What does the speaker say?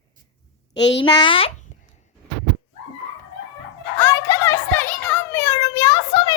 Eymen. Arkadaşlar, inanmıyorum ya. Sobe.